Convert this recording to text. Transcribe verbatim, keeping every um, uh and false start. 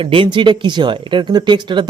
ডেন্সিটিটা কিসে হয়, এটা কিন্তু টেক্সট এটা।